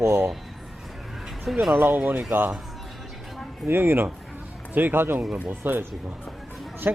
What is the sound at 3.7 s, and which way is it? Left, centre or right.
Speech, right.